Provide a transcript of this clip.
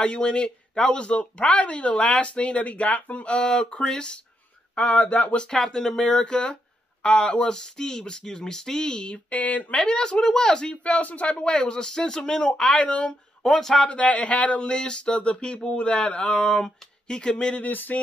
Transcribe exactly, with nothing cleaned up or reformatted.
In it. That was the probably the last thing that he got from uh Chris. Uh, that was Captain America. Uh, was Steve, excuse me, Steve. And maybe that's what it was. He felt some type of way. It was a sentimental item. On top of that, it had a list of the people that um he committed his sin.